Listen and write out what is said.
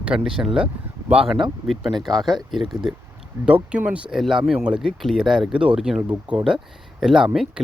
கண்டிஷனில் வாகனம் விற்பனைக்காக இருக்குது. டாக்குமெண்ட்ஸ் எல்லாமே உங்களுக்கு கிளியராக இருக்குது. ஒரிஜினல் புக்கோட எல்லாமே.